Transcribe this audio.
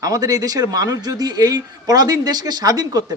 আমাদের এই দেশের মানুষ যদি এই পরাধীন দেশকে স্বাধীন করতে